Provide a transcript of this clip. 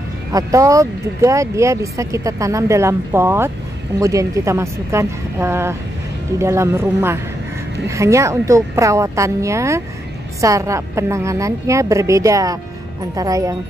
Atau juga dia bisa kita tanam dalam pot, kemudian kita masukkan di dalam rumah. Hanya untuk perawatannya, cara penanganannya berbeda antara yang